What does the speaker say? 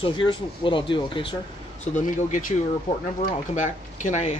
So here's what I'll do, okay, sir? So let me go get you a report number. I'll come back. Can I